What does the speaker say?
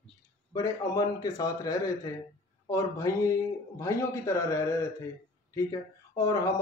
बड़े अमन के साथ रह रहे थे और भाइयों की तरह रह रहे थे, ठीक है। और हम।